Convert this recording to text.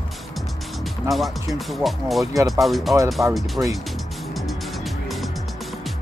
No action for what? Oh, you had a Barry. I had a Barry de Bream.